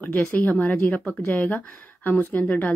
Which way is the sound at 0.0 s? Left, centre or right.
Left.